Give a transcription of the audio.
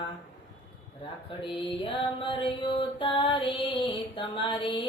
રાખડી અમરયો તારે તમારે.